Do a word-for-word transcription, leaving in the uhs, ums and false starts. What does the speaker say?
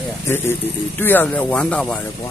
အေးအေးအေးအေးတွေ့ရလဲဝမ်းသာပါတယ်ကွာ။